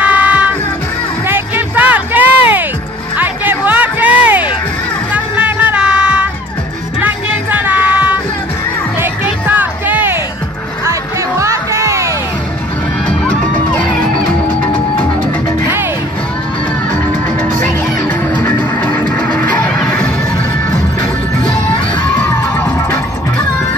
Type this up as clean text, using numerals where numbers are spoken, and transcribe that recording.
They keep talking, I keep walking. 난 말 많아, 난 괜찮아. They keep talking, I keep walking. Hey.